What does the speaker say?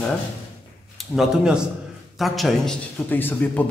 Natomiast ta część, tutaj sobie